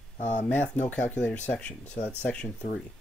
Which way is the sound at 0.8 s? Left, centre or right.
Left.